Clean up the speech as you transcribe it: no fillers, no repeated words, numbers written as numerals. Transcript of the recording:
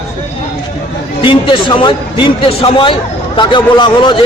3টের সময় তাকে বলা হলো যে।